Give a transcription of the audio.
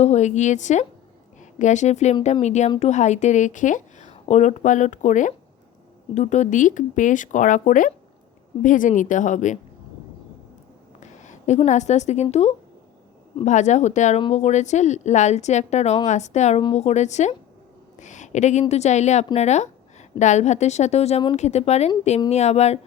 হয়ে গিয়েছে। গ্যাসের ফ্লেমটা মিডিয়াম টু হাইতে রেখে ওলট পালট করে দুটো দিক বেশ কড়া করে ভেজে নিতে হবে। দেখুন, আস্তে আস্তে কিন্তু ভাজা হতে আরম্ভ করেছে, লালচে একটা রং আসতে আরম্ভ করেছে। এটা কিন্তু চাইলে আপনারা ডাল ভাতের সাথেও যেমন খেতে পারেন, তেমনি আবার।